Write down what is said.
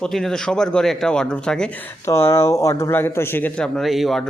প্রতিনিয়ত সবার ঘরে একটা ওয়ার্ডরোব থাকে, তো ওয়ার্ডরোব লাগে। তো সেক্ষেত্রে আপনারা এই ওয়ার্ডরোব।